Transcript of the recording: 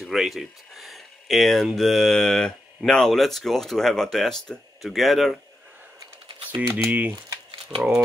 Integrate it. And now let's go to have a test together. CD.